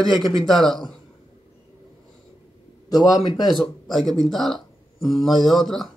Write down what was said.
Hay que pintarla. Te voy a dar 1000 pesos, hay que pintarla. No hay de otra.